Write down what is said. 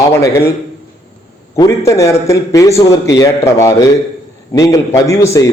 பாவனைகள் குறித்த நேரத்தில் பேசுவதற்கு ஏற்றவாறு நீங்கள் பதிவு செய்து.